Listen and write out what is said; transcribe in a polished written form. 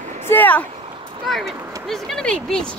So yeah. Garbage. This is gonna be beast.